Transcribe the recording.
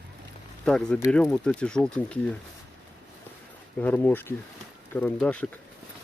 Так, заберем вот эти желтенькие гармошки, карандашик.